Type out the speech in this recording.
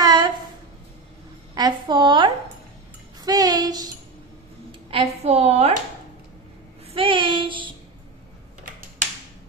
F. F for fish. F for fish.